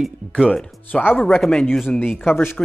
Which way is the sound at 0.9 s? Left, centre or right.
Left.